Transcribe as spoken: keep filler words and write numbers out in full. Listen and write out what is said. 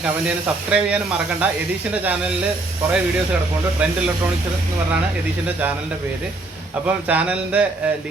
Comment ചെയ്യാനും subscribe ചെയ്യാനും മറക്കണ്ട. യതീഷിന്റെ ചാനലിൽ കുറേ വീഡിയോസ് കിടപ്പുണ്ട്. ട്രെൻഡ് ഇലക്ട്രോണിക്സ് എന്ന് പറഞ്ഞാണ് യതീഷിന്റെ ചാനലിന്റെ പേര്. അപ്പം ചാനലിന്റെ.